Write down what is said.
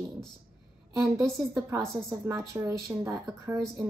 Genes. And this is the process of maturation that occurs in